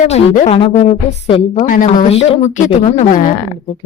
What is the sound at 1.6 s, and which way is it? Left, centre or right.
A woman's voice, left.